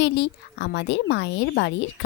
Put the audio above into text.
আমাদের মায়ের বাড়ির।